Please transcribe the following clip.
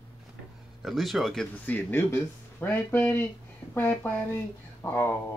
At least you all get to see Anubis. Right, buddy? Right, buddy? Oh.